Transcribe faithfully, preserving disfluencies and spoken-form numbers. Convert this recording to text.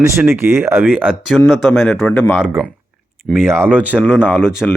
మనిషినికి అవి అత్యున్నతమైనటువంటి మార్గం. మీ ఆలోచనలు నా ఆలోచనలు.